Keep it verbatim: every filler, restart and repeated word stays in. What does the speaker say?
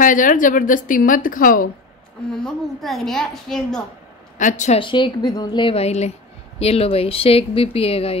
खाया जा, जबरदस्ती मत खाओ। मम्मा भूख लग रही है, शेक दो। अच्छा शेक भी दूं, ले भाई ले, ये लो भाई शेक भी पिएगा।